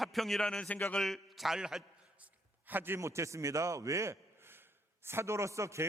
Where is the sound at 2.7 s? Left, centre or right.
Right.